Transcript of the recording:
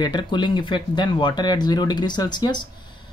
Greater cooling effect than water at 0 degree Celsius.